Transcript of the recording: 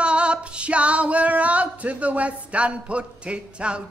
Up, shower out of the west and put it out.